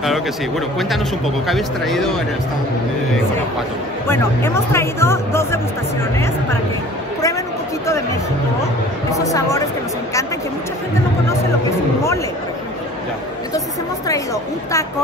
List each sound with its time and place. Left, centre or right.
0.7 s speech: centre
4.1 s speech: centre
7.8 s a woman's voice: centre
14.0 s a woman's voice: centre